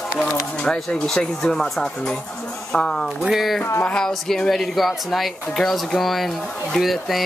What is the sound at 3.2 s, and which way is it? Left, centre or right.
Speech, centre.